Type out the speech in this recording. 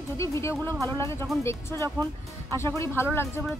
যদি ভিডিওগুলো ভালো লাগে, যখন দেখছো, যখন আশা করি ভালো লাগছে বলে।